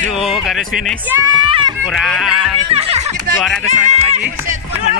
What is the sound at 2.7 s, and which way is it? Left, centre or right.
Speech, centre.